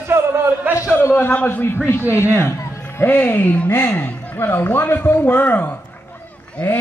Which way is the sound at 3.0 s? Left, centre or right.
Left.